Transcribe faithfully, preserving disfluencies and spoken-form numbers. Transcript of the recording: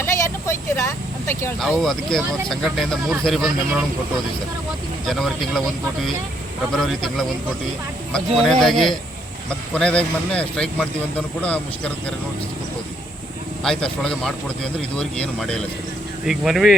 ಎಲ್ಲ ಏನಕ್ಕೆ ಹೋಯ್ತೀರಾ ಅಂತ ಕೇಳ್ತಾರೆ. ನಾವು ಅದಕ್ಕೆ ಒಂದು ಸಂಘಟನೆಯಿಂದ ಮೂರು ಸರಿ ಬಂದು ಮೆಮೊರಂಡಮ್ ಕೊಟ್ಟು ಹೋದ್ವಿ ಸರ್. ಜನವರಿ ತಿಂಗಳ ಒಂದು ಕೊಟ್ವಿ, ಫೆಬ್ರವರಿ ತಿಂಗಳ ಒಂದು ಕೊಟ್ವಿ, ಮತ್ತು ಕೊನೆಯದಾಗಿ ಮತ್ತು ಕೊನೆಯದಾಗಿ ಮೊನ್ನೆ ಸ್ಟ್ರೈಕ್ ಮಾಡ್ತೀವಿ ಅಂತಲೂ ಕೂಡ ಮುಷ್ಕರದ ಕರೆ ನೋಟಿಸ್ ಕೊಟ್ಟು ಹೋದ್ವಿ. ಆಯ್ತು, ಅಷ್ಟರೊಳಗೆ ಮಾಡ್ಕೊಡ್ತೀವಿ ಅಂದ್ರೆ ಇದುವರೆಗೆ ಏನು ಮಾಡೇ ಇಲ್ಲ ಸರ್. ಈಗ ಮನವಿ.